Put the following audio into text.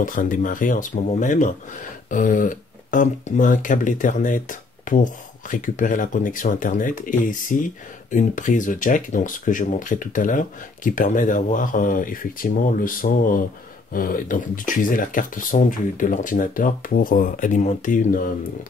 En train de démarrer en ce moment même. Un câble Ethernet pour récupérer la connexion Internet et ici une prise jack, donc ce que je montrais tout à l'heure, qui permet d'avoir effectivement le son, donc d'utiliser la carte son de l'ordinateur pour alimenter une